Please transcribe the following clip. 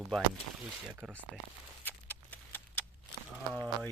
Банчик, ось як росте. Ой.